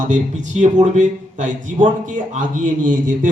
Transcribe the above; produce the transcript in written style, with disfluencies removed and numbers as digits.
আমাদের পিছিয়ে পড়বে। তাই জীবনকে আগিয়ে নিয়ে যেতে।